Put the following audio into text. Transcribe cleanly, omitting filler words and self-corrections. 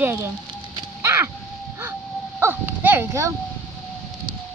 Digging. Ah! Oh, there you go.